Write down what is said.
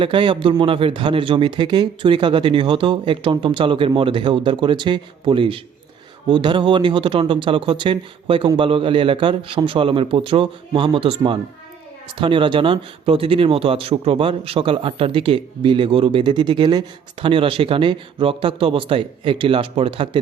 এলাকায় আব্দুল মোনাফের ধানের জমি থেকে ছুরিকাঘাতে নিহত এক টমটম চালকের মরদেহ উদ্ধার করেছে পুলিশ। উদ্ধার হওয়া নিহত টমটম চালক হচ্ছেন হোয়াইক্যং বালুয়াখালী এলাকার শামসু আলমের পুত্র মোহাম্মদ ওসমান। স্থানীয়রা জানান, প্রতিদিনের মতো আজ শুক্রবার সকাল ৮টার দিকে বিলে গরু বেঁধে দিতে গেলে স্থানীয়রা সেখানে রক্তাক্ত অবস্থায় একটি লাশ পড়ে থাকতে।